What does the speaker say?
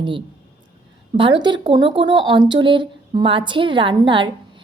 ভারতের কোনো কোনো অঞ্চলের মাছের রান্নার।